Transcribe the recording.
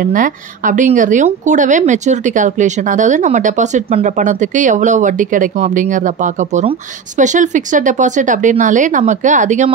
என்ன அப்படிங்கிறதையும் கூடவே மெச்சூரிட்டி கால்குலேஷன், அதாவது நம்ம டெபாசிட் பண்ணுற பணத்துக்கு எவ்வளோ வட்டி கிடைக்கும் அப்படிங்கிறத பார்க்க போகிறோம். Special fixed deposit அப்படின்னாலே நமக்கு அதிகமாக